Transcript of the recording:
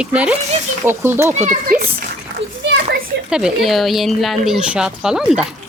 Okulda okuduk biz. Tabii yenilendi inşaat falan da.